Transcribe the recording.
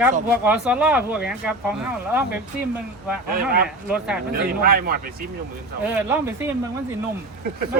ครับพวกอสลอพวกหยังกับของเฮาลองไปซิมมึงว่าของเฮาเนี่ยรสชาติมัน เดี๋ยว สินุ่ม สิพายหมอดไปซิมอยู่มื้อเช้า เออลองไปซิมมึงมันสินุ่ม